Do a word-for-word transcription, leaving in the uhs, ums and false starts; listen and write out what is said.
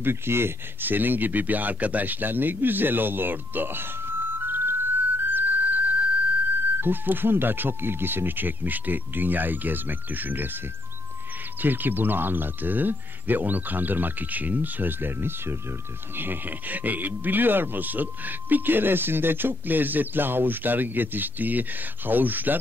Halbuki senin gibi bir arkadaşla ne güzel olurdu. Puf Puf'un da çok ilgisini çekmişti dünyayı gezmek düşüncesi. Tilki bunu anladı ve onu kandırmak için sözlerini sürdürdü. Biliyor musun? Bir keresinde çok lezzetli havuçların yetiştiği havuçlar